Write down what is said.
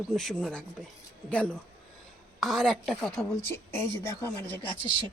শুকনো শুকনো রাখবে। গেল। আর একটা কথা বলছি, এই যে দেখো আমার যে গাছের।